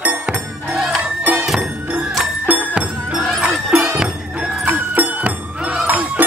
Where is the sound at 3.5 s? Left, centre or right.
Centre.